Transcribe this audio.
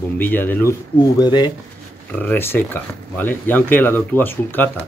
Bombilla de luz UVB reseca, ¿vale? Y aunque la tortuga sulcata